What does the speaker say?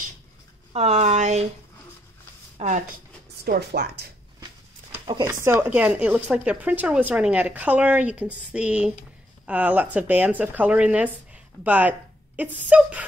I store flat. Okay, so again, it looks like their printer was running out of color. You can see lots of bands of color in this, but it's so